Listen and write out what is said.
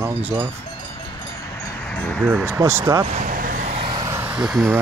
Mountains off. We're here at this bus stop, looking around.